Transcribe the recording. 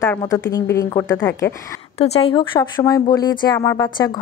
তার মতো তিরিং বিরিং করতে থাকে। তো যাই হোক, সবসময় বলি যে আমার বাচ্চা।